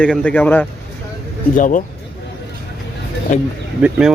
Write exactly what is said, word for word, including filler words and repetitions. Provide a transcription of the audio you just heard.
এখান থেকে আমরা যাব।